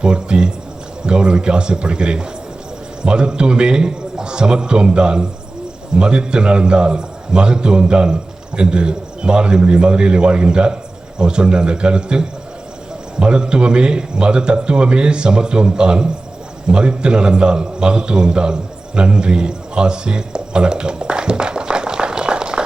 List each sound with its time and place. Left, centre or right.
0.0 s a man's voice: right